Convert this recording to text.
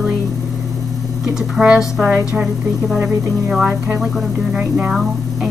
Really get depressed by trying to think about everything in your life, kind of like what I'm doing right now.